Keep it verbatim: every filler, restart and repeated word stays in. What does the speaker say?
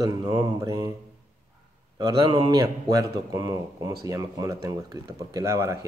El nombre. La verdad no me acuerdo cómo, cómo se llama, cómo la tengo escrita, porque la barajé.